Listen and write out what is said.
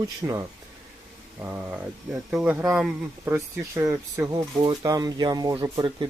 Зручно. Телеграм простіше всього, бо там я можу перекидати.